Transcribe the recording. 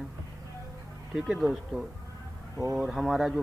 ठीक है दोस्तों, और हमारा जो।